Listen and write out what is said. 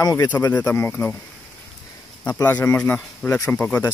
Ja mówię, co będę tam moknął. Na plażę można w lepszą pogodę.